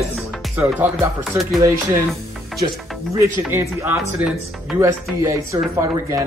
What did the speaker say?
So talk about for circulation, just rich in antioxidants, USDA certified organic.